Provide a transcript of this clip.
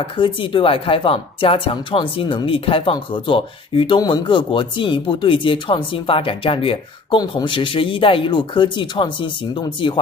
科技对外开放，加强创新能力开放合作，与东盟各国进一步对接创新发展战略，共同实施“一带一路”科技创新行动计划。